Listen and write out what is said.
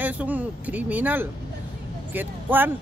Es un criminal que